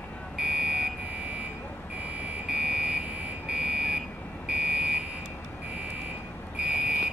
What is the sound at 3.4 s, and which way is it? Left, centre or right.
Car alarm, centre.